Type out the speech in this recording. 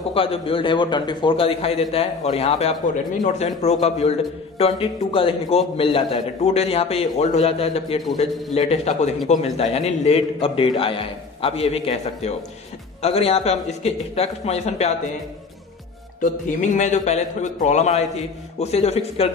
का जो बिल्ड है वो 24 का दिखाई देता है और यहाँ पे आपको Redmi Note 7 Pro का बिल्ड 22 का देखने को मिल जाता है। तो 2 डेज यहाँ पे ये ओल्ड हो जाता है, जबकि ये 2 डेज लेटेस्ट आपको देखने को मिलता है, यानी लेट अपडेट आया है, आप ये भी कह सकते हो। अगर यहाँ पे हम इसके एक्स्ट्रा कस्टमाइजेशन पे आते हैं तो थीमिंग में जो पहले थोड़ी बहुत प्रॉब्लम आ रही थी उसे जो फिक्स कर।